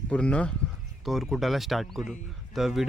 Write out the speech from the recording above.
पूर्ण तोर कुटायला स्टार्ट करू. तर व्हिडिओ.